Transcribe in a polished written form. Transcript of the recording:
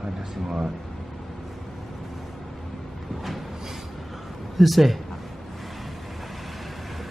I see what? What does it say?